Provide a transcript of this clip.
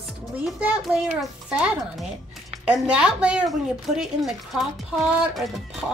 Leave that layer of fat on it, and that layer, when you put it in the crock pot or the